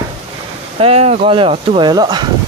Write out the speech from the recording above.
ए गलेर हत्तु भयो ल।